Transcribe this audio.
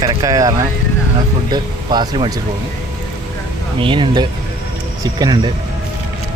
തിരക്കായ കാരണം ഞങ്ങൾ food parcel മേടിച്ചിട്ട് പോകുന്നു. മീനുണ്ട്, ചിക്കനുണ്ട്.